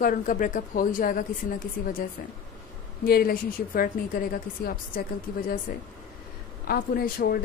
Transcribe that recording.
और उनका ब्रेकअप हो ही जाएगा किसी ना किसी वजह से। ये रिलेशनशिप वर्क नहीं करेगा किसी ऑब्स्टेकल की वजह से। आप उन्हें छोड़।